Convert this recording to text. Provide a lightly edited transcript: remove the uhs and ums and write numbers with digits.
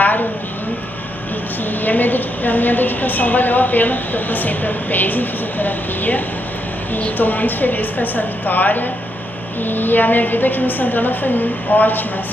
Em mim e que a minha dedicação valeu a pena, porque eu passei pelo PACE em fisioterapia e estou muito feliz com essa vitória. E a minha vida aqui no Santana foi ótima.